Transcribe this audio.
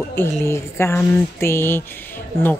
Elegante, no.